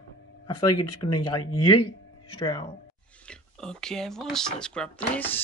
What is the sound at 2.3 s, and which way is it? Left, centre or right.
Speech, centre.